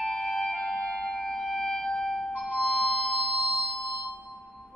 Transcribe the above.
(no speech)